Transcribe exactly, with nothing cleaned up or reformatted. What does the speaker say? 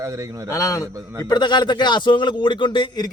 ആഗ്രഹിക്കുന്നവരാ. അതാണ്. ഇപ്പോഴത്തെ കാലത്തൊക്കെ അസുഖങ്ങൾ കൂടിക്കൊണ്ട്.